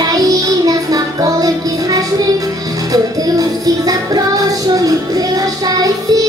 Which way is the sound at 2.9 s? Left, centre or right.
Right.